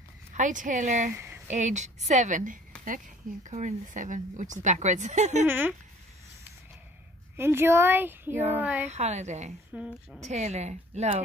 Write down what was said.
Hi Taylor, age 7. Look, you're covering the 7, which is backwards. Enjoy your holiday. Taylor, love.